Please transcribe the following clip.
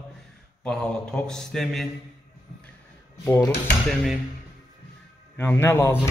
Bahalı tok sistemi, boru sistemi. Yəni nə lazım.